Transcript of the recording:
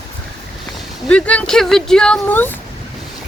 Bugünkü videomuz.